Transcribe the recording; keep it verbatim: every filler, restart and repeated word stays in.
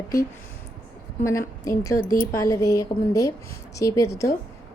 మనం ఇంట్లో దీపాలు వేయకముందే చీపురుతో.